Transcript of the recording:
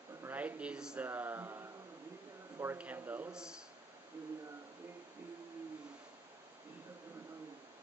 Right, this is the four candles.